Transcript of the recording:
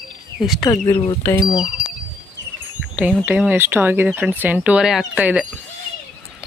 ಎಷ್ಟಾಗ್ದಿರ್ಬೋದು time? Time ಎಷ್ಟು ಆಗಿದೆ friends? 8:30 ಆಗ್ತಾ ಇದೆ.